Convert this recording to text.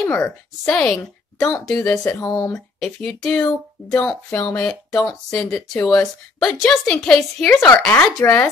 Saying, don't do this at home. If you do, don't film it. Don't send it to us. But just in case, here's our address.